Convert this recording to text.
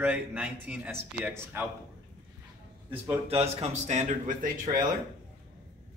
19 SPX outboard. This boat does come standard with a trailer.